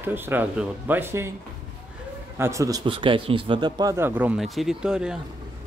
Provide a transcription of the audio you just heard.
То есть сразу вот бассейн. Отсюда спускается вниз водопада, огромная территория.